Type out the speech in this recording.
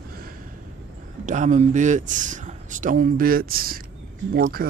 Diamond bits, stone bits, more